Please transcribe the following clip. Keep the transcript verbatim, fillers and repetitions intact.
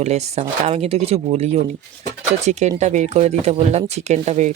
চলে এসছে আমাকে, আমি কিন্তু কিছু বলিও নি। তো চিকেনটা বের করে দিতে বললাম, চিকেনটা বের।